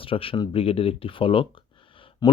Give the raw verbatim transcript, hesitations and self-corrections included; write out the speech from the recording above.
Construction ব্রিগেডের একটি ফলক।